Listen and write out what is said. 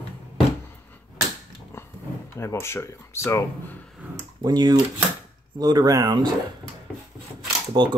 And we'll show you. So when you load around the Bulko